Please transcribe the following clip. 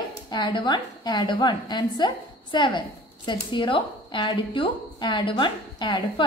Add 1, add 1, answer 7. Set 0, add 2, add 1, add 5.